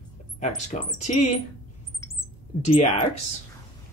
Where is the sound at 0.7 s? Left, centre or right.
Left.